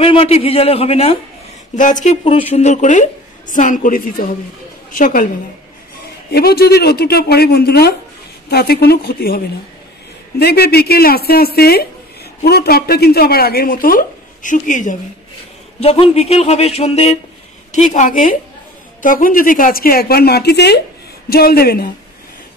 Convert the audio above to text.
মাটি ভিজালে হবে না, গাছকে পুরো সুন্দর করে স্নান করে দিতে হবে সকালবেলা। এবার যদি রোদ্দুরটা পড়ে বন্ধুরা, তাতে কোনো ক্ষতি হবে না। দেখবে বিকেল আস্তে আস্তে পুরো টবটা কিন্তু আবার আগের মতো শুকিয়ে যাবে। যখন বিকেল হবে সন্ধ্যের ঠিক আগে, তখন যদি গাছকে একবার মাটিতে জল দেবে না।